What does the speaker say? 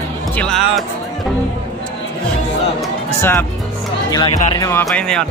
Chill out. What's up? Gila, kita hari ini mau ngapain nih, Yon?